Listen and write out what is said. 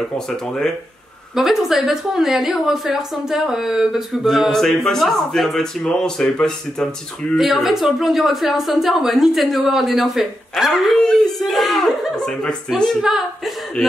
À quoi on s'attendait. Bah, en fait, on savait pas trop, on est allé au Rockefeller Center parce que bah, on savait pas si c'était un bâtiment, on savait pas si c'était un petit truc. Et en fait, sur le plan du Rockefeller Center, on voit Nintendo World et là on fait Ah oui, c'est là. On savait pas que c'était ici. On y va. Et